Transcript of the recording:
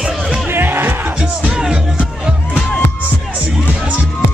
Yeah!